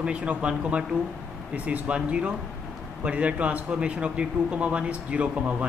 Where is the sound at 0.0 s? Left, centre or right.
Centre.